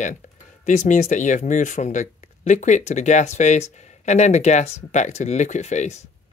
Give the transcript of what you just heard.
This means that you have moved from the liquid to the gas phase and then the gas back to the liquid phase.